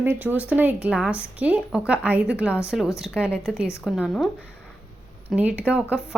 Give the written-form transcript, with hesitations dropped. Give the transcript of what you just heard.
మీరు చూస్తున్న ఈ గ్లాస్కి ఒక 5 గ్లాసులు ఉసిరికాయలు అయితే తీసుకున్నాను. నీట్గా ఒక